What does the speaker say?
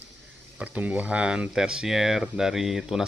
Pertumbuhan tersier dari tunas.